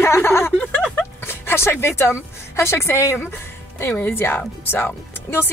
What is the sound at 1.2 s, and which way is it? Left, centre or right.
A woman's voice, left.